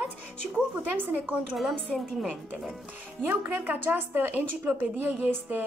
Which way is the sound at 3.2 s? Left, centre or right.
Right.